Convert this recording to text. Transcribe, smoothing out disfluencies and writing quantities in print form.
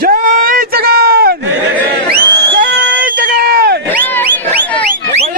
Jai Jagan, Jai Jagan.